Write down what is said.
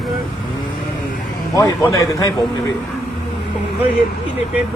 เพราะเหตุผลใดถึงให้ผมเนี่ยพี่ ผมเคยเห็นที่ในเฟซ